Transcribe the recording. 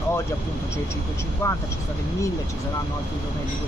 Oggi appunto c'è il 550, c'è stato il 1000, ci saranno altri tornei di